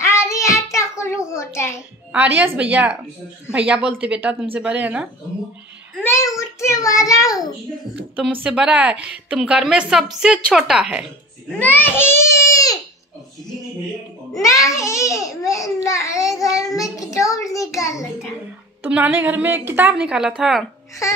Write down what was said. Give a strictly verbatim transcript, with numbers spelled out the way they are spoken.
आर्या टकलू होता है। आर्यस भैया, भैया बोलते बेटा तुमसे बड़े हैं ना। मैं उससे बड़ा हूँ। तुम मुझसे बड़ा है, तुम घर में सबसे छोटा है। नहीं नहीं, मैं नाने घर में किताब निकाला था। तुम नानी घर में किताब निकाला था? हाँ।